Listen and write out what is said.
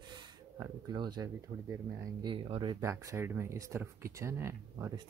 अभी क्लोज है, अभी थोड़ी देर में आएंगे। और ये बैक साइड में इस तरफ किचन है और इस।